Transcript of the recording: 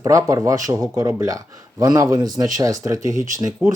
Прапор вашого корабля. Вона визначає стратегічний курс.